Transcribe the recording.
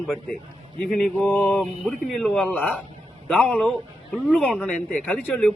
పడితే ఇక నీకు మురికి నీళ్ళ వల్ల దోమలు ఫుల్లుగా ఉంటున్నాయి అంతే. కలిచేళ్ళు.